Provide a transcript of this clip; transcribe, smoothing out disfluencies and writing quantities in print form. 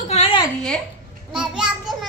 कहाँ जा रही है? मैं भी आपके।